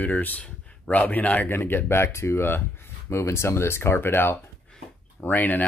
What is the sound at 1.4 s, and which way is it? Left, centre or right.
Speech, left.